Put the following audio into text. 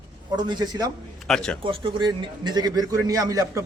Auto নিচে ছিলাম। আচ্ছা। কষ্ট করে নিজেকে বের করে নিয়ে আমি ল্যাপটপ।